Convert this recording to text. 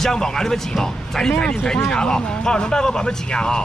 相逢啊，你欲钱无？在你在你在你拿无？吼，200块欲钱啊吼。